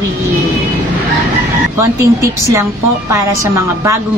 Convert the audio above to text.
Konting tips lang po para sa mga bagong